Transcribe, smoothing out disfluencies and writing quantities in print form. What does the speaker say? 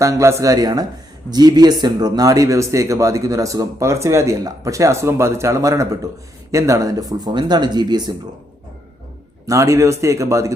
10ാം ക്ലാസ്സുകാരിയാണ്. GBS syndrome, നാഡീവ്യവസ്ഥയൊക്കെ ബാധിക്കുന്ന ഒരു അസുഖം, പകർച്ചവ്യാധിയല്ല, പക്ഷേ അസുഖം ബാധിച്ച ആൾ മരണപ്പെട്ടു. എന്താണ് അതിന്റെ ഫുൾ ഫോം? എന്താണ് GBS syndrome? നാഡീവ്യവസ്ഥയൊക്കെ ബാധിക്കുന്ന.